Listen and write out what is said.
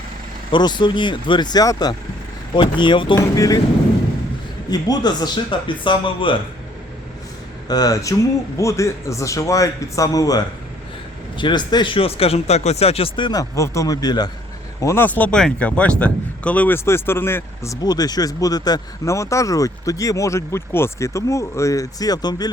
Розсувні дверцята одні автомобілі, і буда зашита під саме верх. Чому буди зашивають під саме верх? Через те, що, скажімо так, оця частина в автомобілях, вона слабенька, бачите, коли ви з тої сторони з буди щось будете навантажувати, тоді можуть бути коски. Тому ці автомобілі.